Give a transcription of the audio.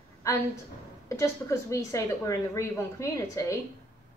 And just because we say that we're in the Reborn community,